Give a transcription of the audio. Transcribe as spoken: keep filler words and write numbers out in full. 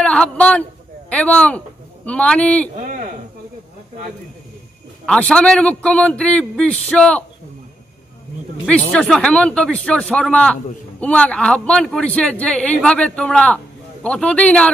আহ্বান এবং মানি আসামের মুখ্যমন্ত্রী বিশ্ব বিশ্ব হিমন্ত বিশ্ব শর্মা উমাক আহ্বান করেছে যে এইভাবে তোমরা কতদিন আর।